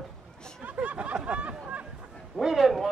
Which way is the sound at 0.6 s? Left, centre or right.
Right.